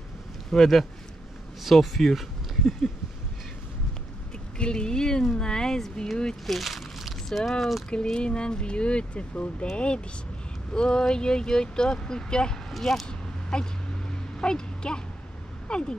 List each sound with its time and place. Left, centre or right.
0.5 s speech: centre
4.6 s speech: left
6.4 s speech: centre
7.9 s speech: left
12.7 s speech: centre
13.0 s a sound: centre
15.7 s speech: centre